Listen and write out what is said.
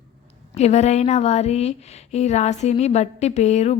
ఎవరైనా వారి రాశిని బట్టి పేరు.